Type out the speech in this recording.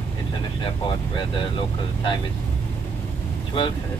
International Airport, where the local time is 12.